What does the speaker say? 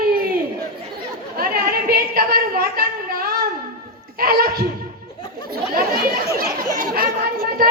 અરે અરે બેન, તમારું માતાનું નામ? એ લખી. આ મારી માતા.